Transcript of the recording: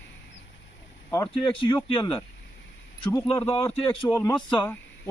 Artı eksi yok diyenler. Çubuklarda artı eksi olmazsa.